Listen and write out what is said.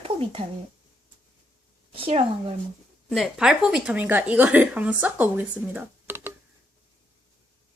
포비타민 실험한 걸 뭐. 네, 발포 비타민과 이거를 한번 섞어 보겠습니다.